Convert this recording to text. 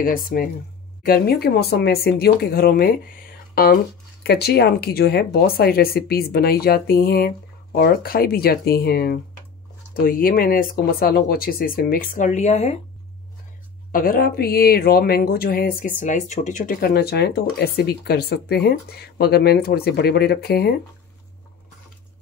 इसमें। गर्मियों के मौसम में सिंधियों के घरों में आम, कच्चे आम की जो है बहुत सारी रेसिपीज़ बनाई जाती हैं और खाई भी जाती हैं। तो ये मैंने इसको मसालों को अच्छे से इसमें मिक्स कर लिया है। अगर आप ये रॉ मैंगो जो है इसके स्लाइस छोटे छोटे करना चाहें तो ऐसे भी कर सकते हैं, मगर मैंने थोड़े से बड़े बड़े रखे हैं।